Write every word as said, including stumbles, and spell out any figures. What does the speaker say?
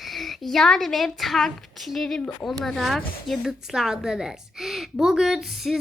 Yani benim takipçilerim olarak yanıtlandınız. Bugün siz